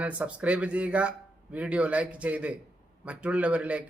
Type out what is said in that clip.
Subscribe ചെയ്യുക, video like ചെയ്ത് മറ്റുള്ളവരിലേക്ക്.